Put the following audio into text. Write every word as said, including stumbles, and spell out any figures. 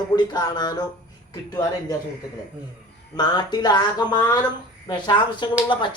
കൂടി കാണാനോ കിട്ടുവാനോ ഇല്ല സുഹൃത്തുക്കളെ. നാട്ടിലാകമാനം വിഷാംശങ്ങളുള്ള.